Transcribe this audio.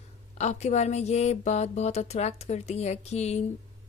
आपके बारे में ये बात बहुत अट्रैक्ट करती है कि।